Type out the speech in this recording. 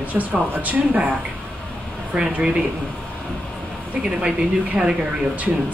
It's just called A Tune Back for Andrea Beaton. I'm thinking it might be a new category of tunes.